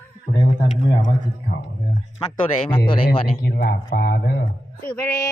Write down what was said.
ผู้ใดว่าท่านเมื่อมากินข้าวเด้อ มักตัวใด มักตัวใดงวดนี้ ไปกินลาบปลาเด้อ ซื้อไปแล